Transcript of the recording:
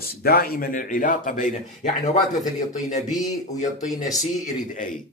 دائما العلاقة بين، يعني نوبات مثل يعطينا B ويعطينا C يريد A.